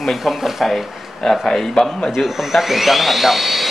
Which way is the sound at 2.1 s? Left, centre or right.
Centre.